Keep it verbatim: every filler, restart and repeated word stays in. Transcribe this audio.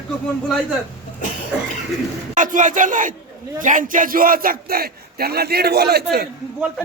कोण बोला इथं. वाचवायचं नाही, ज्यांच्या जीवावर जगताय त्यांना नीट बोलायचं. बोलता.